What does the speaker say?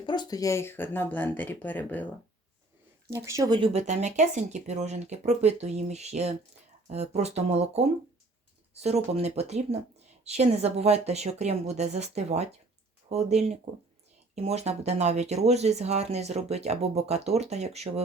Просто я їх на блендері перебила. Якщо ви любите м'якесенькі піроженки, пропитуємо їх просто молоком, сиропом не потрібно. Ще не забувайте, що крем буде застивати в холодильнику. І можна буде навіть розріз гарний зробити, або бока торта, якщо ви